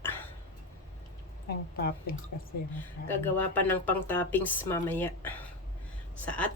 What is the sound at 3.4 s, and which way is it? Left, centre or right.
A woman's voice, centre.